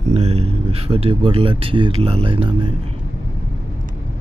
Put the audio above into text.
नै बेफोरबायदि बोरला थिर लालायनानै।